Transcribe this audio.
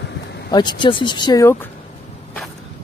Açıkçası hiçbir şey yok.